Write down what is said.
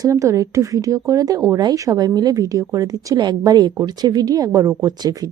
তোরা একটু ভিডিও করে দে, ওরাই সবাই মিলে ভিডিও করে দিচ্ছিলো। একবার এ করছে ভিডিও, একবার ও করছে ভিডিও।